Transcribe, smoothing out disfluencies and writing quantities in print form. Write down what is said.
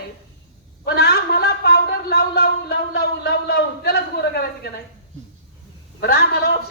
पण आम्हाला पावडर लावू लावू लावू लावू लावू लावू त्यालाच गोरं करायची का नाही? बरं, आम्हाला.